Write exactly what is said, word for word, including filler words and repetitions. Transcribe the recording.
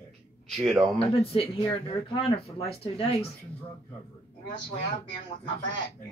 Cheat on me. I've been sitting here in the recliner for the last two days. That's where I've been with my back.